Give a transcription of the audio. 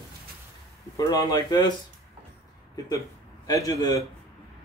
You put it on like this, get the edge of the